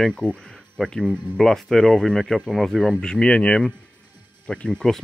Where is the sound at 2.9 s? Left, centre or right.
Centre.